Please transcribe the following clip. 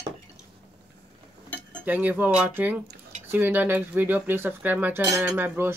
Thank you for watching. See you in the next video. Please subscribe my channel and my bro.